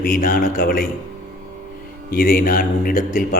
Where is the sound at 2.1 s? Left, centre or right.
Left.